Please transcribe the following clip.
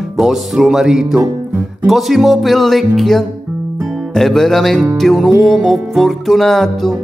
Vostro marito, Cosimo Pellecchia, è veramente un uomo fortunato.